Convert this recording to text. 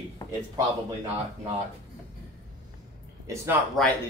It's probably not it's not rightly